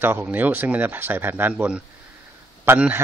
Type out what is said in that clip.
จอ 6 นิ้ว ซึ่งมันจะใส่แผ่นด้านบน ปัญห